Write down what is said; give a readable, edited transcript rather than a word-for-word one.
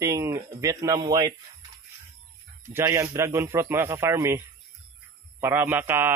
Ating Vietnam White Giant Dragon Fruit mga ka-farmy para maka